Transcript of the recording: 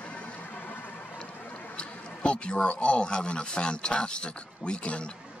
Hope you are all having a fantastic weekend.